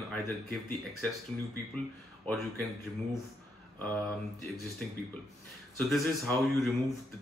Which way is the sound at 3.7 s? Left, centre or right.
Centre.